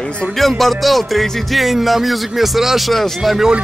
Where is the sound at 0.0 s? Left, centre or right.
Centre.